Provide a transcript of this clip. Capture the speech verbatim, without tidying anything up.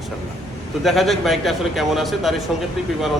ইনশাল্লাহ। তো দেখা যাক বাইকটা আসলে কেমন আছে, তার সংক্ষিপ্ত বিবরণ।